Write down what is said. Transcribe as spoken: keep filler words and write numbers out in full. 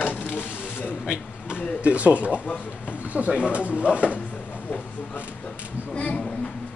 はい。で、ソースは？ソースは今から作るか。